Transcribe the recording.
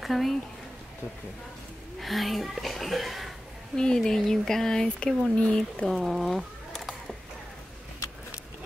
Coming? It's okay. Ay, ve. Miren, you guys, qué bonito.